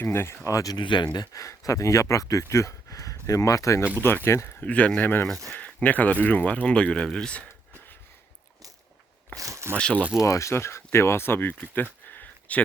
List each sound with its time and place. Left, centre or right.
0.0 s speech: left
0.4 s speech: left
4.0 s speech: left
4.3 s speech: left
4.6 s speech: left
9.3 s speech: right
9.9 s speech: right
10.2 s speech: left
11.7 s a sound: left